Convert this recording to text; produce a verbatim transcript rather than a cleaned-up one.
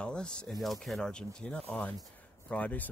In Neuquén, Argentina on Friday,